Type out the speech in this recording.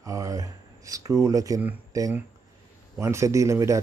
or screw looking thing. Once you're dealing with that,